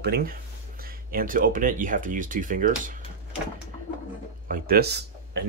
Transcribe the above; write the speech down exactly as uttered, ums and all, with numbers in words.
Opening. And to open it, you have to use two fingers like this. And